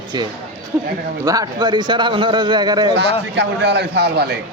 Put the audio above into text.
বাটপারি ছাড়া ওনারা যে একেবারে কাপড় দেওয়া লাগে ছাগল পালে।